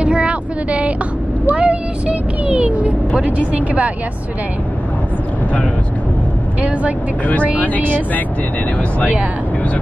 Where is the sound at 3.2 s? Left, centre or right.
Right.